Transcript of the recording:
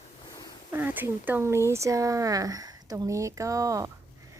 มาถึงตรงนี้จ้า ตรงนี้ก็